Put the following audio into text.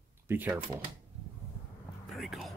Be careful. Very cold.